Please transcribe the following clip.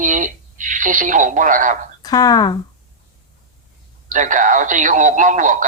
4 4 4 6บ่ล่ะครับ ค่ะ แล้วก็เอา4กับ6มาบวก